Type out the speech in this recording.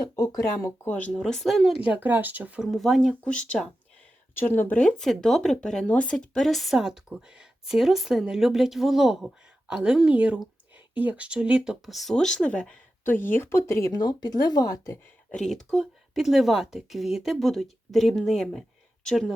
Окремо кожну рослину для кращого формування куща. Чорнобривці добре переносять пересадку. Ці рослини люблять вологу, але в міру. І якщо літо посушливе, то їх потрібно підливати. Рідко підливати, квіти будуть дрібними.